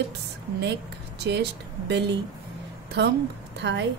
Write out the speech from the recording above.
Hips, neck, chest, belly, thumb, thigh.